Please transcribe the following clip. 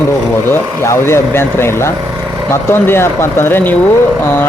ಹೋಗ್ಬೋದು, ಯಾವುದೇ ಅಭ್ಯಂತರ ಇಲ್ಲ. ಮತ್ತೊಂದು ಏನಪ್ಪ ಅಂತಂದರೆ ನೀವು.